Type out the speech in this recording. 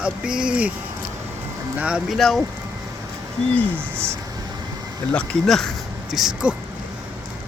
Grabe. Ang dami na oh. Jeez. Laki na. Diyos ko.